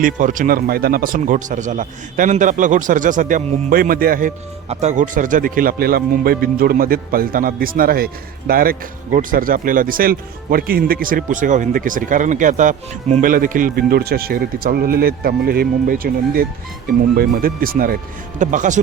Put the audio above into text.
Fortuner मैदानापासून घोट सर्जाला. त्यानंतर आपला घोट सर्जा सध्या मुंबईमध्ये आहे. आता घोट सर्जा देखील आपल्याला मुंबई बिंजोडमध्ये पलताना दिसणार आहे. डायरेक्ट घोट सर्जा आपल्याला दिसेल वडकी हिंदकेसरी, पुसेगाव हिंदकेसरी, कारण की आता मुंबईला देखील बिंदोडच्या शर्यती चालू झालेल्या आहेत. त्यामुळे हे मुंबईचे नंदी आहेत, ते मुंबईमध्येच दिसणार आहेत. आता बकासूर.